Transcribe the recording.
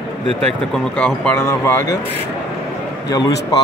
Detecta quando o carro para na vaga e a luz